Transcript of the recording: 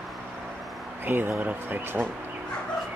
Are you the little fledgling?